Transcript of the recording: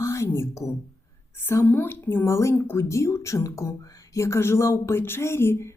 Аніку, самотню маленьку дівчинку, яка жила у печері.